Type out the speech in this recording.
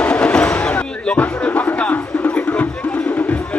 लोकां कडेन मागता की प्रत्येकान होळी.